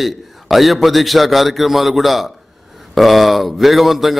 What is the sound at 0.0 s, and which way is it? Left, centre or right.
A man's voice, centre.